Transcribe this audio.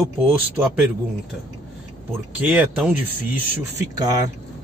Posto a pergunta: por que é tão difícil ficar